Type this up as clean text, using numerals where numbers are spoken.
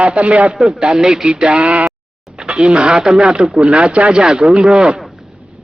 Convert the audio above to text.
သမယသုတ္တံ နိဋ္ဌိတံ။ ဤမဟာသမယသုတ်ကို နာကြားကြကုန်သော